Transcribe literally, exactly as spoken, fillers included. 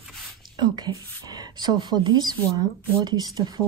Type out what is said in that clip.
Okay, so for this one, what is the